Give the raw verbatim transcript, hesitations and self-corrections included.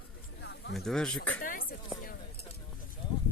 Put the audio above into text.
Медвежик.